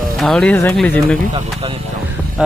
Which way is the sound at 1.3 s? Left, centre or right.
Right.